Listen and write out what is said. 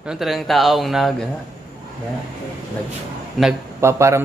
Meron talagang tao ang nagpaparam.